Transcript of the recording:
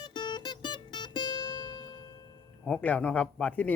หกแล้วเนาะครับบาดที่นี้